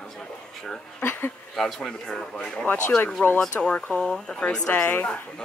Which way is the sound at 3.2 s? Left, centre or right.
Left.